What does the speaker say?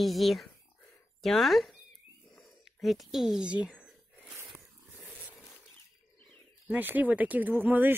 Изи. Да? Говорит, изи. Нашли вот таких двух малышей.